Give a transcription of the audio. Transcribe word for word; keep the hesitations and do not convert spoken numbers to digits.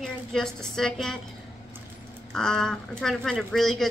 Here in just a second. Uh, I'm trying to find a really good